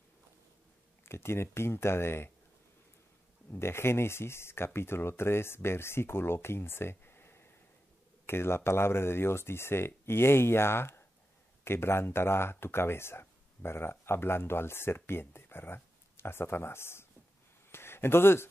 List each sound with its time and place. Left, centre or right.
1.0 s speech: left
3.5 s speech: left
17.6 s a sound: left